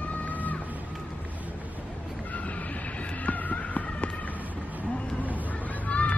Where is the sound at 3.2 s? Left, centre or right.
Left.